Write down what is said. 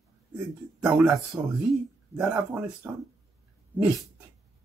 دولت سازی در افغانستان نیست.